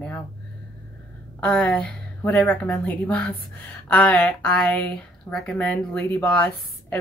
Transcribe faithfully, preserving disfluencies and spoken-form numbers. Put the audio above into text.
Now. Uh, would I recommend Ladyboss? I, I recommend Ladyboss.